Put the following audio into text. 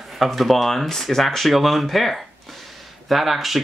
Of the bonds is actually a lone pair. That actually